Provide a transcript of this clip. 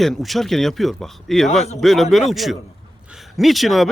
Uçarken yapıyor bak. İyi bak böyle Bazı kuşlar yapıyor böyle uçuyor. onu. Niçin abi?